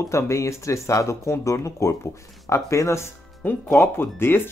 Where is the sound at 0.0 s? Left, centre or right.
Left.